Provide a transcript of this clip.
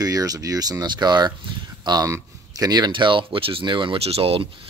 Years of use in this car. Can even tell which is new and which is old.